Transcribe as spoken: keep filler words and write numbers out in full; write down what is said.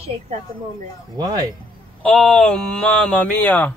Shakes at the moment. Why? Oh, mamma mia.